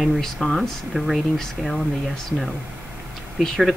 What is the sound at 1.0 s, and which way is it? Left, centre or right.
Speech, right.